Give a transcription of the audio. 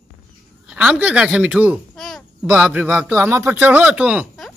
आम के गाछ है मिठू? बाप रे बाप, तो आमा पर चढ़ो तू।